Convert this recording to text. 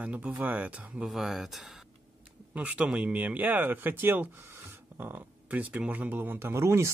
Ну, бывает, бывает. Ну, что мы имеем? Я хотел... В принципе, можно было вон там Руни.